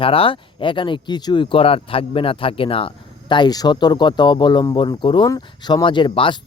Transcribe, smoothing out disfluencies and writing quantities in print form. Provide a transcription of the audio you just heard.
ছাড়া এখানে কিছুই করার থাকবে না, থাকে না। তাই সতর্কতা অবলম্বন করুন। সমাজের বাস্তব।